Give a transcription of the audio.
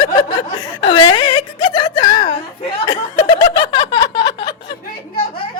아, 왜? 끝까지 하자. 지금인가 봐요.